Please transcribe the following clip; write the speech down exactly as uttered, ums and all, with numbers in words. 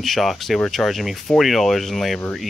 Shocks, they were charging me forty dollars in labor.